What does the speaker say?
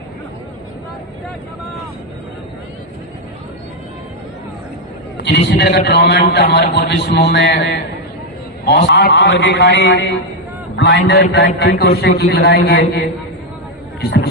इसी तरह का टूर्नामेंट हमारे पूर्वी सिंहभूम में बहुत 8 नंबर के खिलाड़ी ब्लाइंडर प्रैक्टिस और से किक लगाएंगे।